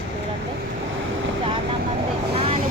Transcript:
చూడండి, చాలా మంది.